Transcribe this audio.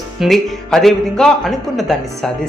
అదేవిధంగా అనుకున్న దాన్ని సాధిస్తారు.